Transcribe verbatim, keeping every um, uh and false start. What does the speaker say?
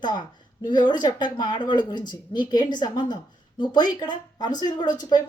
నువ్వెవడు చెప్పటానికి మా ఆడవాళ్ళ గురించి? నీకేంటి సంబంధం? నువ్వు పోయి ఇక్కడ అనసూయను కూడా వచ్చిపోయి.